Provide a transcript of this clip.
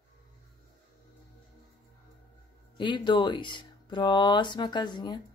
E 2. Próxima casinha,